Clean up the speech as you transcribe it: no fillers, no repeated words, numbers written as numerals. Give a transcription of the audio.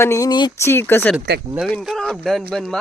એની ઈચ્છી કસરત કંઈક નવીન કરો, આમ ડન બન.